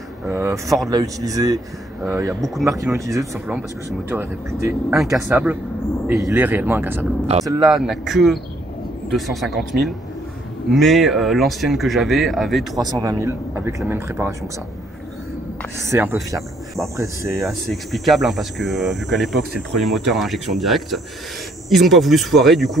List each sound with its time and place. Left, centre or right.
0.3 s speech: centre
7.6 s speech: centre
12.8 s speech: centre
15.9 s speech: centre
16.9 s speech: centre